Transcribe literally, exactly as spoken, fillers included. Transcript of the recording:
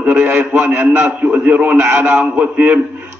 يا إخواني، الناس يؤثرون على أنفسهم.